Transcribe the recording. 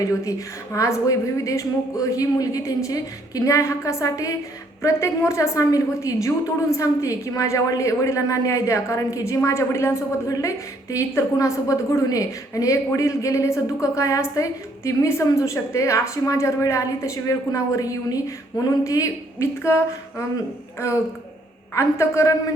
होती. आज वैभवी देशमुख ही मुलगी त्यांची की न्याय हक्कासाठी प्रत्येक मोर्चात सामील होती. जीव तोडून सांगते की माझ्या वडिलांना न्याय द्या, कारण की जे माझ्या वडिलांसोबत घडलंय ते इतर कुणासोबत घडू नये. आणि एक वडील गेलेल्याचं दुःख काय असतंय ती मी समजू शकते. अशी माझ्यावर वेळ आली तशी वेळ कुणावर येऊ नये म्हणून ती इतकं अंतकरण.